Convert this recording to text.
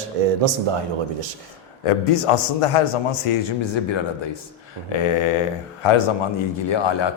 Nasıl dahil olabilir? Biz aslında her zaman seyircimizle bir aradayız. Her zaman ilgili, alakalı.